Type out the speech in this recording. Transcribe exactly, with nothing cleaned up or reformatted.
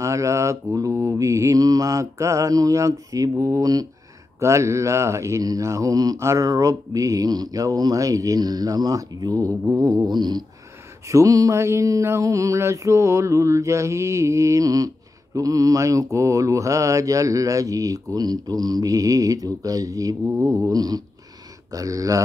على قلوبهم ما كانوا يكسبون. كلا إنهم عن ربهم يومئذ لمحجوبون. ثم إنهم لصالو الجحيم. ثم يقال هذا الذي كنتم به تكذبون. كلا.